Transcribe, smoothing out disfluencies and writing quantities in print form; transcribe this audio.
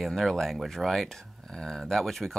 In their language, right? That which we call